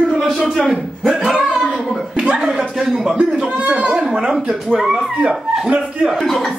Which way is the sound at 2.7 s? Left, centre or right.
Centre.